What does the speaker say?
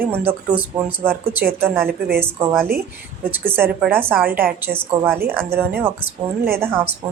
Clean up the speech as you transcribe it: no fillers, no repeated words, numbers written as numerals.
ముందు ఒక 2 స్పూన్స్ వరకు చేత్తో నలిపి వేసుకోవాలి. రుచికి సరిపడా సాల్ట్ యాడ్ చేసుకోవాలి. అందులోనే ఒక స్పూన్ లేదా హాఫ్ స్పూన్.